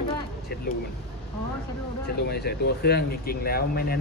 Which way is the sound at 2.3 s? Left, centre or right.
Left.